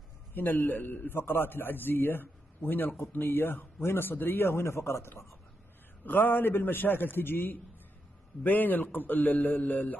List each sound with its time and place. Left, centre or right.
0.3 s a man's voice: left
6.0 s a man's voice: left